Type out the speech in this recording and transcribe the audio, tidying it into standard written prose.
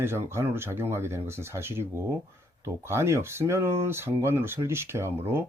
관으로 작용하게 되는 것은 사실이고, 또 관이 없으면은 상관으로 설기시켜야 하므로.